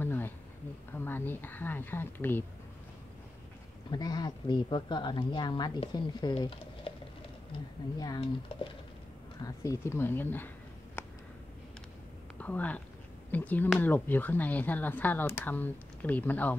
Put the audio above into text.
มาหน่อยนี่ประมาณนี้ห้ากลีบ มาได้ห้ากลีบแล้วก็เอาหนังยางมัดอีกเช่นเคย หนังยาง หาสีที่เหมือนกันนะ เพราะว่าจริงๆแล้วมันหลบอยู่ข้างในถ้าเราทำกลีบมันออก